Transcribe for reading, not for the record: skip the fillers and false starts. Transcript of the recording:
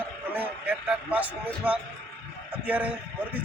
અમે TET TAT pass ઉમેદવાર અત્યારે મોરબી.